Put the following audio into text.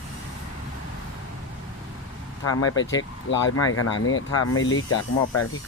ถ้าไม่ไปเช็คลายไหม้ขนาดนี้ ถ้าไม่ leak จากหม้อแปลงที่